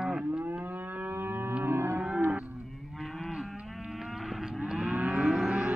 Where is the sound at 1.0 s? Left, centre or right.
Right.